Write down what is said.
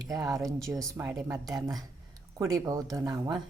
ಈಗ orange juice ಮಾಡಿ ಮಧ್ಯಾಹ್ನ ಕುಡಿಬೋದು ನಾವು.